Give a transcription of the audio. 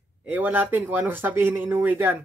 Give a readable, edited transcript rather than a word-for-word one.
Ewan natin kung anong sasabihin ni Inoue dyan.